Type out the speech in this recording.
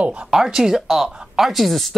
Archie's a stud.